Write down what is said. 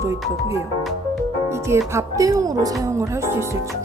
들어있다고 해요. 이게 밥 대용으로 사용을 할 수 있을지.